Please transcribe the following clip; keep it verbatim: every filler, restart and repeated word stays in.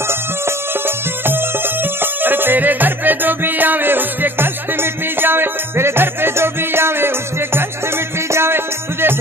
अरे तेरे दर पे जो भी आवे उसके कष्ट मिटी जावे, तेरे दर पे जो भी आवे उसके कष्ट मिटी जावे, तुझे।